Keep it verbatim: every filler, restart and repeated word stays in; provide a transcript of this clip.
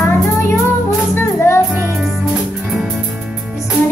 I know you will still love me the same. 'Cause honey,